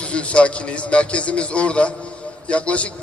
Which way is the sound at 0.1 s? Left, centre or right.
Left.